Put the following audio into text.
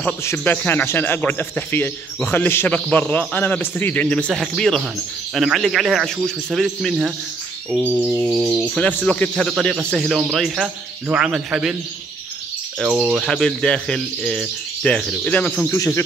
أحط الشباك هان عشان اقعد افتح فيه واخلي الشبك برا، أنا ما بستفيد، عندي مساحة كبيرة هنا، أنا معلق عليها عشوش واستفدت منها، وفي نفس الوقت هذه طريقه سهلة ومريحه اللي هو عمل حبل أو حبل داخله. وإذا ما فهمتوش الفكرة.